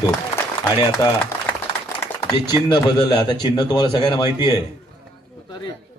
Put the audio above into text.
आणि आता जे चिन्ह बदललं, आता चिन्ह तुम्हाला सगळ्यांना माहिती आहे.